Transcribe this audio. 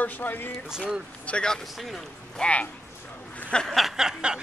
Right here. Yes, sir. Check out the scenery. Wow.